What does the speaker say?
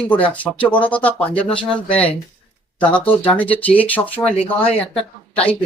করে। আর সবচেয়ে বড় কথা, পাঞ্জাব ন্যাশনাল ব্যাংক তারা তো জানে যে চেক সবসময় লেখা হয় একটা টাইপের।